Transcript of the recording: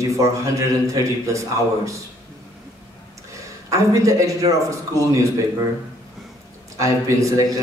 For 130 plus hours. I have been the editor of a school newspaper. I have been selected.